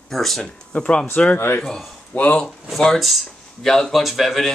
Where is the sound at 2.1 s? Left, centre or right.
Left.